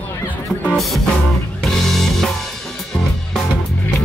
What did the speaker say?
(no speech)